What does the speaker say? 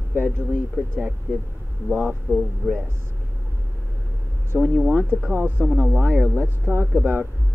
Federally protected lawful risk. So when you want to call someone a liar, let's talk about